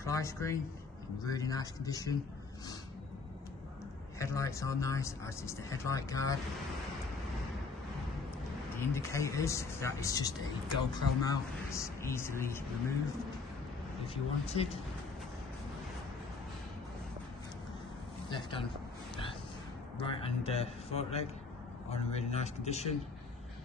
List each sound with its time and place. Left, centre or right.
0.0 s speech: centre
4.2 s speech: centre
8.9 s speech: centre
14.0 s speech: centre
18.3 s speech: centre
20.0 s speech: centre